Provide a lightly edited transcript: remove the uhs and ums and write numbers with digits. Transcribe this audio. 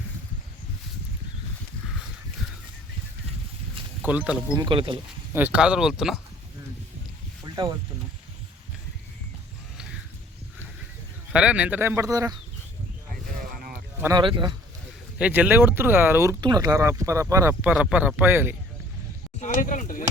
కొలతలు, భూమి కొలతలు కాదు కొలుతున్నా. ఉల్టా వెళ్తున్నా. సరే అన్న, ఎంత టైం పడుతుందిరా? అయితే 1 అవర్. 1 అవర్ అవుతుందా? ఏ జల్లే కొడుతురు, ఉరుకుతుండ్రు అట్లా రప్ప రప్ప రప్ప రప్ప రప్ప వేయాలి.